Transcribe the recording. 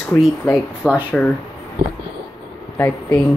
Discreet, like flusher type thing.